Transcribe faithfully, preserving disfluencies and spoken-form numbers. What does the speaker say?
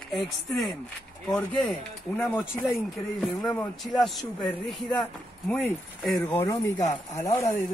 Extreme. ¿Por qué? Una mochila increíble, una mochila súper rígida, muy ergonómica a la hora de